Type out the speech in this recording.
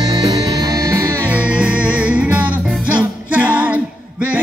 You gotta jump, jive.